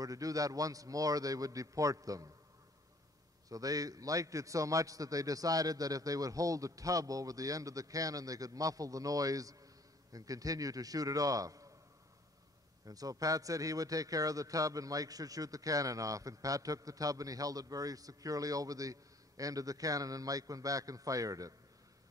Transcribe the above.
Were to do that once more, they would deport them. So they liked it so much that they decided that if they would hold the tub over the end of the cannon, they could muffle the noise and continue to shoot it off. And so Pat said he would take care of the tub and Mike should shoot the cannon off. And Pat took the tub and he held it very securely over the end of the cannon, and Mike went back and fired it.